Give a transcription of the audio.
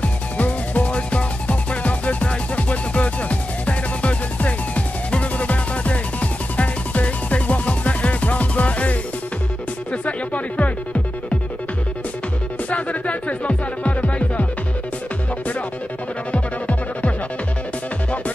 Rude boys come pumping up this nation with the version. State of emergency. Moving with the remedy. A, B, C, welcome to here comes the E. To set your body free. Sounds of the dentist alongside the motivator. Pump it up, pump it up, pump it up, pump it up the pressure. Pump it.